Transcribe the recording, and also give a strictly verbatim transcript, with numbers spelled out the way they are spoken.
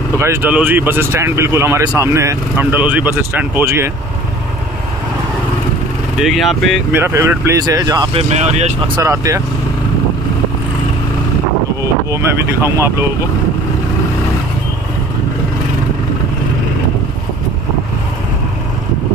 तो guys Dalhousie bus stand बिल्कुल हमारे सामने है, हम डलहौजी बस स्टैंड पहुंच गए हैं। एक यहाँ पे मेरा फेवरेट प्लेस है जहाँ पे मैं और यश अक्सर आते हैं, तो वो मैं भी दिखाऊंगा आप लोगों को।